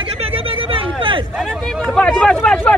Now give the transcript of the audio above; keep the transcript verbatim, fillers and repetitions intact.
Cepat, cepat, cepat, cepat.